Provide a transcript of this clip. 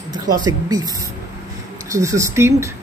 The classic beef. So this is steamed.